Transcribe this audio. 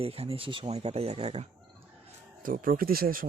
এখানে এসে সময় কাটাই একা একা। তো প্রকৃতির সাথে।